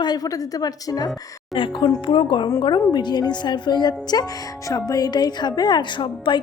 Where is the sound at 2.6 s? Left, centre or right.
Left.